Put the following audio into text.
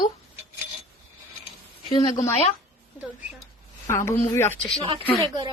7 maja? Dobrze. A, bo mówiła wcześniej. No a którego roku?